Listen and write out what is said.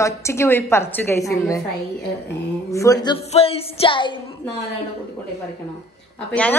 ഒറ്റയ്ക്ക് പോയി പറിച്ചു ഗൈസ് ഇന്ന്. Fry. For the first time. നാലാളുടെ കൂട്ടി കൊണ്ടേ പറിക്കണോ? അപ്പൊ ഞങ്ങൾ.